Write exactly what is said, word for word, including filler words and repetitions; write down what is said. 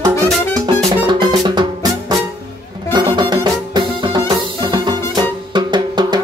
(no speech)